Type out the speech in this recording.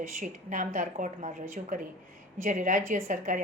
Sheet નામદાર કોર્ટમાં રજૂ કરી, જ્યારે રાજ્ય સરકારે.